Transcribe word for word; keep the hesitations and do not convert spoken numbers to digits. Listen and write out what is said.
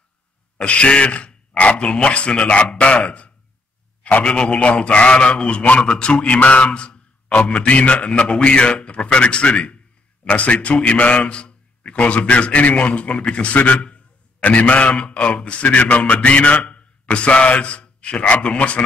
Sheikh Abdul Muhsin Al-Abbad, Hafidhahullah Ta'ala, who was one of the two Imams of Medina and Nabawiyah, the prophetic city. And I say two Imams because if there's anyone who's going to be considered an Imam of the city of Al-Madinah besides Sheikh Abdul Muhsin.